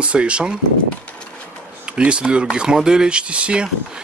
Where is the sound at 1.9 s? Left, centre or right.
Right.